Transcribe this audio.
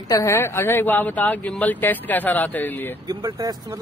है। अच्छा एक बात बता, गिम्बल टेस्ट कैसा रहा तेरे लिए? गिम्बल टेस्ट मतलब।